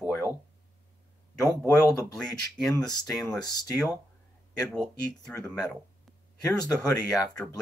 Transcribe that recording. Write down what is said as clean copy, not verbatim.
Boil. Don't boil the bleach in the stainless steel. It will eat through the metal. Here's the hoodie after bleach.